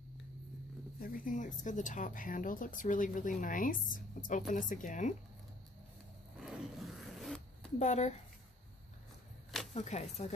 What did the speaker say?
Everything looks good. The top handle looks really, really nice. Let's open this again. Butter. Okay, so I